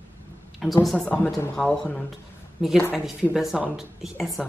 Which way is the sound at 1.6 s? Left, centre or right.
Centre.